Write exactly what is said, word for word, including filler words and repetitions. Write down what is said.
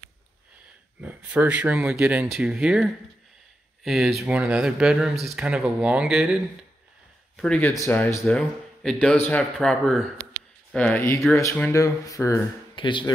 But first room we get into here is one of the other bedrooms. It's kind of elongated. Pretty good size though. It does have proper, uh, egress window for in case there.